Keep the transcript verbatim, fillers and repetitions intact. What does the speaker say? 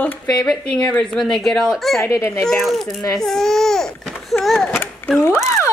Favorite thing ever is when they get all excited and they bounce in this. Whoa!